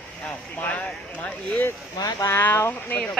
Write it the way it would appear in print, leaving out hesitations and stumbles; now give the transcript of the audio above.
อ้าว มา มาอีก มา เปล่า นี่